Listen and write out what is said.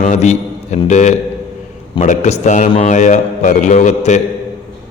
ആദി, എന്റെ മടക്കസ്ഥാനമായ പരലോകത്തെ.